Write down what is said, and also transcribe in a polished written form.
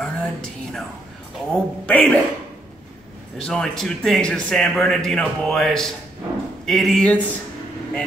Bernardino. Oh, baby! There's only two things in San Bernardino, boys. Idiots.